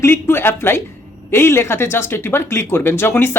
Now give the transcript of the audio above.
Click to apply এই লেখাতে just একটিবার ক্লিক করবেন। যখনই।